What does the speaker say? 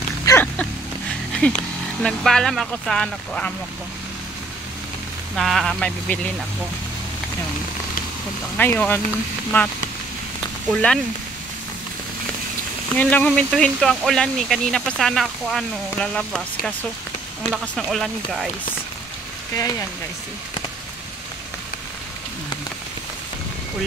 Nagpaalam ako sa ano ko, amo ko, na may bibilhin ako. Yun. Punta ngayon, ulan. Ngayon lang huminto-hinto ang ulan eh. Kanina pa sana ako ano, lalabas. Kaso, ang lakas ng ulan, guys. Kaya yan, guys eh. Yan.